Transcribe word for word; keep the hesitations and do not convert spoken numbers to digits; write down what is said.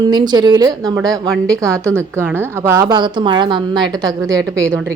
കുന്നിൻ ചെരുവിൽ നമ്മുടെ വണ്ടി കാത്ത് നിൽക്കുകയാണ്. അപ്പോൾ ആ ഭാഗത്ത് മഴ നന്നായിട്ട് തകൃതിയായിട്ട് പെയ്തുകൊണ്ടിരിക്കും.